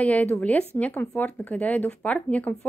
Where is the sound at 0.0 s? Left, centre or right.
Left.